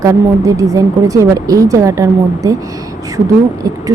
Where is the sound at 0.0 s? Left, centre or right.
Centre.